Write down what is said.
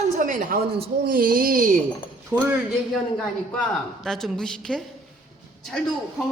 섬에 나오는 송이 돌 얘기하는 거 아니까? 나 좀 무식해? 잘도.